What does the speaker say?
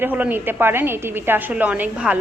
হলো নিতে পারেন। এই টিভিটা আসলে অনেক ভালো।